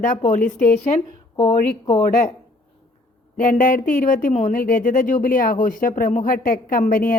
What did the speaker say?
Police station, Kozhikode. 2023-ൽ രജത jubilee ആഘോഷിച്ച പ്രമുഖ tech company.